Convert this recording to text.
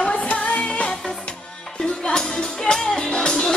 Was high at the sky. You got to get.